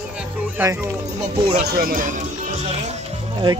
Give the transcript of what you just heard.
Jag tror om man bor här tror jag man är det.